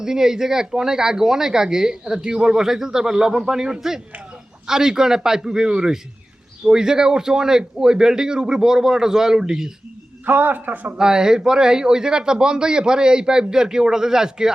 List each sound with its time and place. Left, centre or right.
0.0 s speech: centre
10.2 s a man's voice: right
10.9 s speech: centre